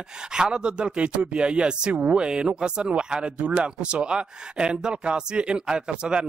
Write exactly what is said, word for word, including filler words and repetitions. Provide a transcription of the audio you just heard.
Xaaladda dalka Etoobiya ayaa si weyn u qasan, waxaana duulaan ku soo ah dalkaasi in ay qabsadaan.